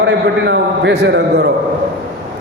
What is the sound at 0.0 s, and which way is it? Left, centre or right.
A man's voice, right.